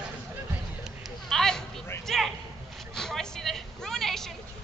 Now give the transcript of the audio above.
I will be dead before I see the ruination.